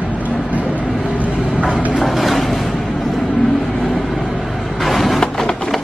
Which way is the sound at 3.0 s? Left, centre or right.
Centre.